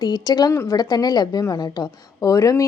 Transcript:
തീറ്റകളും ഇവിടെ തന്നെ ലഭ്യമാണ് കേട്ടോ. ഓരോ.